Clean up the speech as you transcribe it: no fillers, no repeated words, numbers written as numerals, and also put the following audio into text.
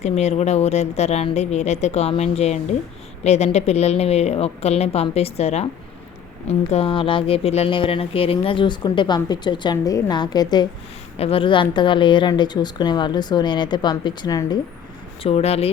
మీరు కూడా ఊరు వెళ్తారా అండి? వీలైతే కామెంట్ చేయండి. లేదంటే పిల్లల్ని ఒక్కరిని పంపిస్తారా? ఇంకా అలాగే పిల్లల్ని ఎవరైనా కేరింగ్గా చూసుకుంటే పంపించవచ్చండి. నాకైతే ఎవరు అంతగా లేరండి చూసుకునే వాళ్ళు. సో నేనైతే పంపించనండి. చూడాలి.